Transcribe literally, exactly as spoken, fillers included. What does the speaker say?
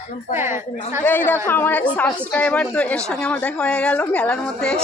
এই দেখো আমার এক সাবস্ক্রাইবার, তো এর সঙ্গে আমার দেখা হয়ে গেল মেলার মধ্যে।